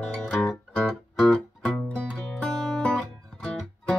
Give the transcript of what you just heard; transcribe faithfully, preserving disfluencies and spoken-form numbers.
(no speech)